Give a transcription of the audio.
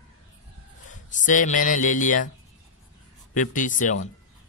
से मैंने ले लिया 57।